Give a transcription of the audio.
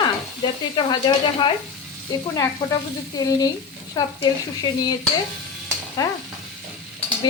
যাতে এটা ভাজা ভাজা হয়। দেখুন এক ফোঁটা কিন্তু তেল নেই, সব তেল শুষে নিয়েছে। হ্যাঁ।